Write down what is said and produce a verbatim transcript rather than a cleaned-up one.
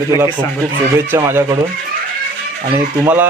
तुला खूप खूप शुभेच्छा माझ्याकडून आणि तुम्हाला.